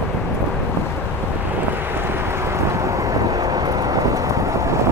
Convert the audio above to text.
(no speech)